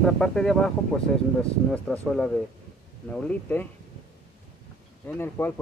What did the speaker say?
La parte de abajo pues es nuestra suela de neolite, en el cual